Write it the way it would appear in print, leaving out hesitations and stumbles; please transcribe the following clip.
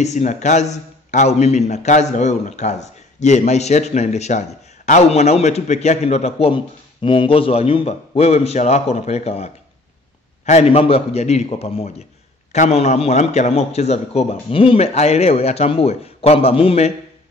Sina kazi au mimi nina kazi na wewe una kazi. Je, maisha yetu tunaendeshaje? Au mwanaume tu peke yake ndo atakuwa mwongozo wa nyumba? Wewe mshahara wako unapeleka wapi? Haya ni mambo ya kujadili kwa pamoja. Kama mwanamke anaamua kucheza vikoba, mume aelewe, atambue kwamba mume